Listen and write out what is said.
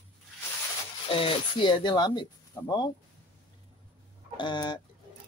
Se é de lá mesmo, tá bom?